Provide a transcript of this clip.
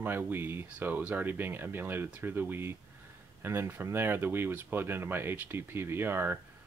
My Wii, so it was already being emulated through the Wii, and then from there the Wii was plugged into my HDPVR.